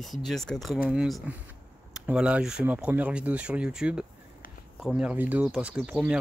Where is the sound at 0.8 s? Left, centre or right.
Centre.